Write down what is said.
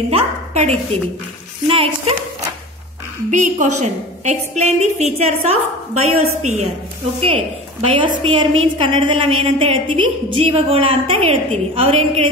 ಪಡಿತೀವಿ. Next B question, explain the features of biosphere. Okay, biosphere means ಕನ್ನಡದಲ್ಲಿ ನಾವ್ ಏನಂತ ಹೇಳ್ತೀವಿ? ಜೀವಗೋಳ ಅಂತ ಹೇಳ್ತೀವಿ. ಅವ್ರೇನ್ ಕೇಳಿದ್ರು?